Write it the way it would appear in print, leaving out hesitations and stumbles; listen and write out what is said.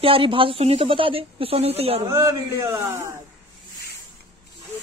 प्यारी भाषा सुनी तो बता दे, मैं सोने को तैयार हूँ।